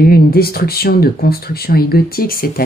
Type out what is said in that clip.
Eu une destruction de construction égotique, c'est-à-dire